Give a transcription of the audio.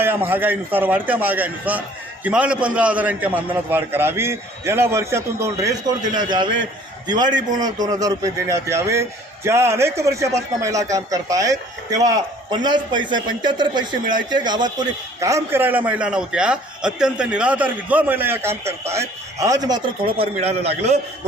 या महागाईनुसार, वाढत्या महागाईनुसार किमान 15,000च्या मानधनात वाढ करावी. याला वर्षातून दोन ड्रेस कोड देण्यात यावे. दिवाळी बोनस 2000 रुपये देण्यात यावे. ज्या अनेक वर्षापासून महिला काम करतायत, तेव्हा 50 पैसे, 75 पैसे मिळायचे. गावात कोणी काम करायला महिला नव्हत्या. अत्यंत निराधार विधवा महिला या काम करतायत. आज मात्र थोडंफार मिळायला लागलं.